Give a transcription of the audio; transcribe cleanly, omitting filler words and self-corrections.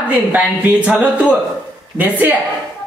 दिन पानि पी छलो तू बेसी।